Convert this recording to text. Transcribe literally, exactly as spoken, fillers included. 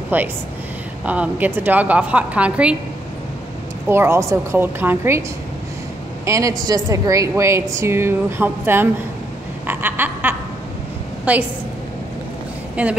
Place. Um, gets a dog off hot concrete or also cold concrete. And it's just a great way to help them ah, ah, ah, ah, place. In the